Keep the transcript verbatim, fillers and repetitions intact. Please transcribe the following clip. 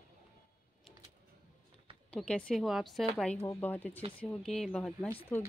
तो कैसे हो आप सब? I hope बहुत अच्छे से होगे, बहुत मस्त होगे।